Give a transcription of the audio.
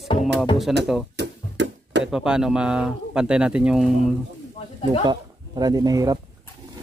Kung mabusan na to, kahit pa paano mapantay natin yung lupa para hindi mahirap.